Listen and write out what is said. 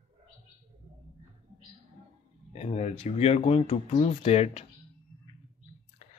Energy. We are going to prove that.